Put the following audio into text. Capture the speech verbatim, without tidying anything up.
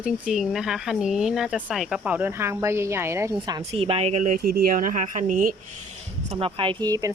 จริงๆนะคะคันนี้น่าจะใส่กระเป๋าเดินทางใบใหญ่ๆ ได้ถึง สามสี่ ใบกันเลยทีเดียวนะคะคันนี้ สำหรับใครที่เป็น